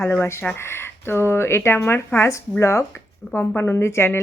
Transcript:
ভালোবাসা। তো এটা আমার first blog Pampa Nandi channel.